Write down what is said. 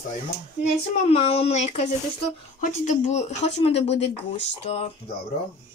Stavimo. Ne samo malo mleka, zato što hoćemo da bude gusto. Dobro.